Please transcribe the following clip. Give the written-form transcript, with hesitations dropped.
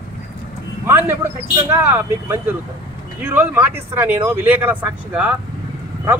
మారినప్పుడు ఖచ్చితంగా మీకు మంచి జరుగుతుంది. ఈ రోజు మాటిస్తున్నా నేను విలేకరుల సాక్షిగా.